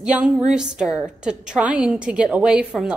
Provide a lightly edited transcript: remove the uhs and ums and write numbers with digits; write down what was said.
Young rooster to trying to get away from the